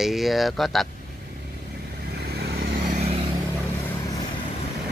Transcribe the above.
Có tật.